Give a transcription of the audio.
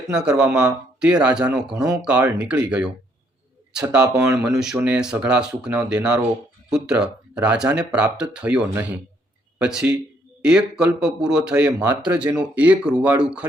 કરવામાં તે રાજાનો ઘણો કાળ નીકળી ગયો. છતાં પણ મનુષ્યોને સઘળા સુખ ન દેનારો પુત્ર રાજાને પ્રાપ્ત થયો નહીં. પછી એક કલ્પ પૂરો થયે માત્ર જેનું એક રૂવાડું.